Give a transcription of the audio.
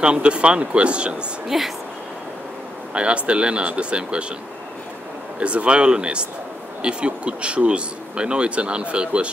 Come the fun questions. Yes. I asked Elena the same question. As a violinist, if you could choose, I know it's an unfair question.